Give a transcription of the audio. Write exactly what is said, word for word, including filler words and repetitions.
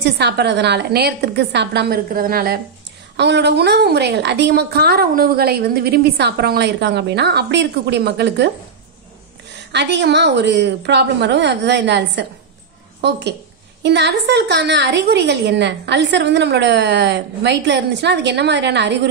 சாப்பிட்றதுனால, நேரத்திற்கு சாப்பிடாம இருக்கிறதுனால, அவங்களோட உணவு முறைகள் அதிகமாக கார உணவுகளை வந்து விரும்பி சாப்பிட்றவங்களா இருக்காங்க அப்படின்னா அப்படி இருக்கக்கூடிய மக்களுக்கு அதிகமாக ஒரு ப்ராப்ளம் வரும். அதுதான் இந்த அல்சர். ஓகே, இந்த அல்சருக்கான அறிகுறிகள் என்ன? அல்சர் வந்து நம்மளோட வயிற்றுல இருந்துச்சுன்னா அதுக்கு என்ன மாதிரியான அறிகுறி?